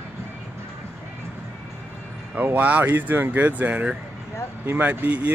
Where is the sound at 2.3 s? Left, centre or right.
Right.